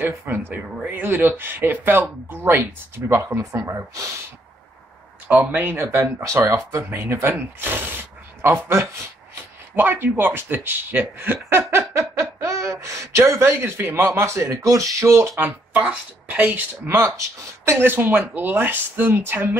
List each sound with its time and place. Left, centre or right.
0.0 s speech: right
0.7 s speech: centre
0.9 s speech: right
5.3 s speech: right
12.2 s speech: right
15.4 s speech: centre